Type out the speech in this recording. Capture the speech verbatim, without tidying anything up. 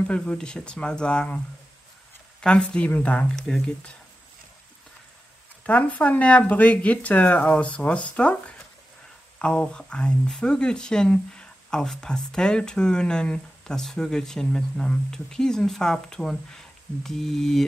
Würde ich jetzt mal sagen. Ganz lieben Dank, Birgit. Dann von der Brigitte aus Rostock auch ein Vögelchen auf Pastelltönen. Das Vögelchen mit einem türkisen Farbton. Die